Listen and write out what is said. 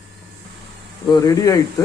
Ready ஆகிட்டு.